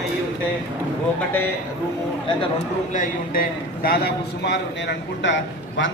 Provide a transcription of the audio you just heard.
అయ్యి ఉంటే ఒకటే రూము లేదా రెండు రూమ్లే అయ్యి ఉంటే దాదాపు సుమారు నేను అనుకుంటా.